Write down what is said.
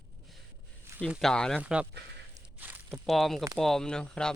กิ้งก่านะครับ กระปอมกระปอมนะครับ